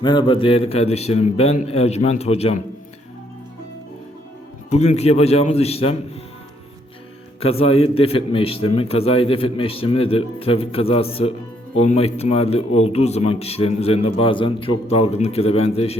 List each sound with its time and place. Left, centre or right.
0.0 s a man's voice: centre
4.7 s a man's voice: left
7.3 s a man's voice: left